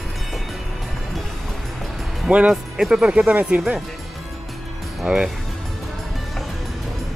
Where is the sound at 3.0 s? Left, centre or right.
Right.